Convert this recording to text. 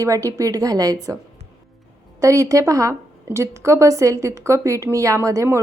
वाटी पीठ घालायचं. तर इथे पहा, जितकं बसेल तितकं पीठ मी यामध्ये मळून.